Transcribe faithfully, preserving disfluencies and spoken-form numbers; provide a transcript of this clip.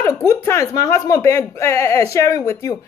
The good times my husband been uh, uh, sharing with you.